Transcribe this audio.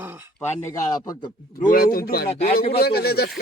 पाणी गाळा फक्त. डोळे उघडू नका, अजिबात उघडू नका.